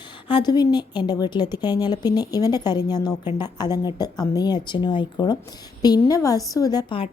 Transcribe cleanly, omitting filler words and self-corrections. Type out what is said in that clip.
അത് പിന്നെ എന്റെ വീട്ടിലെത്തിക്കഴിഞ്ഞാൽ പിന്നെ ഇവന്റെ കാര്യം ഞാൻ നോക്കണ്ട, അതങ്ങോട്ട് അമ്മയും അച്ഛനും ആയിക്കോളും. പിന്നെ വസുത.